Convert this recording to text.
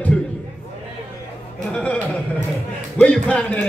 To you. Where you find that?